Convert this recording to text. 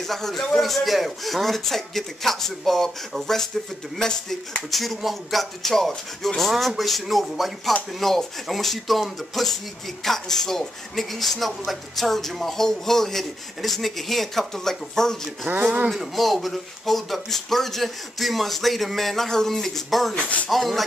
I heard his voice yell. You the type get the cops involved, arrested for domestic, but you the one who got the charge. Yo, the situation over, why you popping off? And when she throw him the pussy, he get cotton soft. Nigga, he snuggled like detergent, my whole hood hit it. And this nigga handcuffed her like a virgin. Caught him in the mall with her, hold up, you splurging? 3 months later, man, I heard them niggas burning. I don't like